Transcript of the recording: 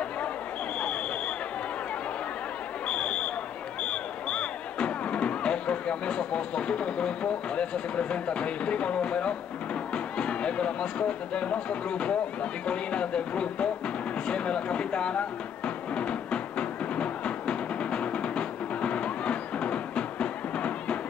Ecco che ha messo a posto tutto il gruppo, adesso si presenta per il primo numero. Ecco la mascotte del nostro gruppo, la piccolina del gruppo, insieme alla capitana.